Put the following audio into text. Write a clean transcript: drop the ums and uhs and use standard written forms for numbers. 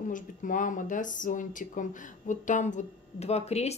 Может быть, мама, да, с зонтиком. Вот там вот два крестика.